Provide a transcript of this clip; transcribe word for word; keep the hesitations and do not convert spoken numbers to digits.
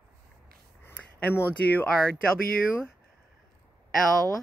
And we'll do our W L.